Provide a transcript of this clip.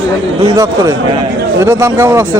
দুই দাঁত করে। এটার দাম কেমন রাখছেন?